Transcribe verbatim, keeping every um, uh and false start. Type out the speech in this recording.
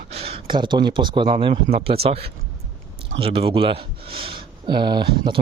Kartonie poskładanym na plecach, żeby w ogóle e, na tą